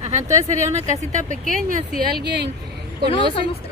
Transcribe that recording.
Ajá, entonces sería una casita pequeña, si alguien conoce.